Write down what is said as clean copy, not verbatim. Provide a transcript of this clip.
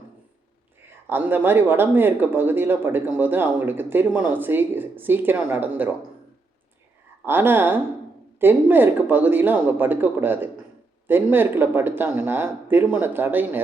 அந்த மாதிரி வடமேற்கு பகுதியில் படுக்கும்போது அவங்களுக்கு திருமணம் சீக்கிரம் நடந்துடும். ஆனால் தென்மேற்கு பகுதியில் அவங்க படுக்கக்கூடாது. தென்மேற்கில் படுத்தாங்கன்னா திருமண தடை.